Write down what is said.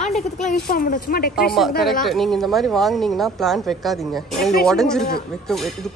Plant வைக்கிறதுக்குலாம் use பண்ண முடியும், சும்மா டெக்கரேஷன். ஆமாம், கரெக்ட். நீங்கள் இந்த மாதிரி வாங்குனீங்கன்னா பிளான்ட் வைக்காதீங்க, ஏன்னா இது உடஞ்சிருது. வைக்க இது.